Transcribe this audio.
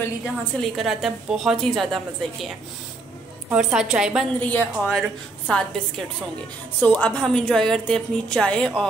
वली जहाँ से लेकर आता है बहुत ही ज़्यादा मज़े के हैं। और साथ चाय बन रही है और साथ बिस्किट्स होंगे। सो अब हम इंजॉय करते हैं अपनी चाय। और।